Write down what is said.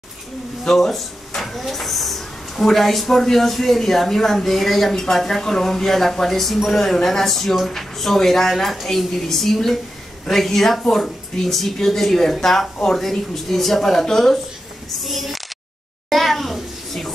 2. Juráis por Dios fidelidad a mi bandera y a mi patria Colombia, la cual es símbolo de una nación soberana e indivisible, regida por principios de libertad, orden y justicia para todos. Sí. Juramos. Si.